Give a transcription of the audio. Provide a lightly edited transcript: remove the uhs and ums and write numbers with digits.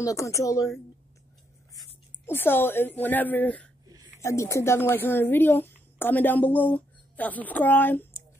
The controller. So whenever I get 10,000 likes on the video, comment down below, y'all subscribe.